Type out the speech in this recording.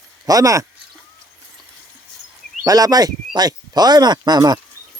ถอยมา ไปละ ไป ไป ถอยมา มา มา